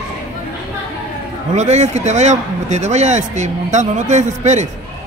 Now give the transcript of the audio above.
No lo dejes que te vaya montando, no te desesperes.